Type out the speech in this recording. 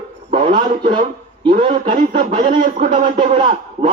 భవనాలు ఇచ్చినాం. ఈ రోజు కనీసం భజన చేసుకుంటామంటే కూడా.